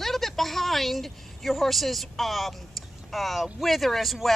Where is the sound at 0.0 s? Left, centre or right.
Centre.